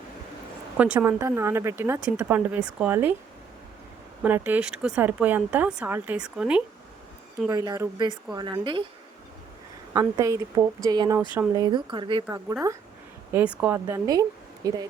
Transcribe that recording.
కొంచెం అంతా నానబెట్టిన చింతపండు వేసుకోవాలి. మన టేస్ట్కు సరిపోయేంత సాల్ట్ వేసుకొని ఇంకో ఇలా రుబ్బేసుకోవాలండి. అంతే, ఇది పోపు చేయనవసరం లేదు. కరివేపాకు కూడా వేసుకోవద్దండి. ఇదైతే.